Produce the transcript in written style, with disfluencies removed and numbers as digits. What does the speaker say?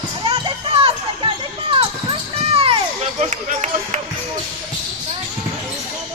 Allez, on défense, les gars, défense, À gauche, à gauche, à gauche.